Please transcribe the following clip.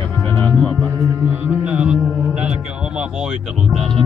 Enää tuo päin. Täälläkin on oma voitelu tällä.